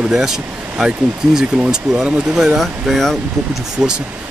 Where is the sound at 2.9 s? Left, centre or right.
Centre.